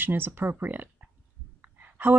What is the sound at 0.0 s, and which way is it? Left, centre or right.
Speech, right.